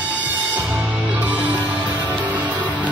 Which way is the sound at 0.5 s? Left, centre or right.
Right.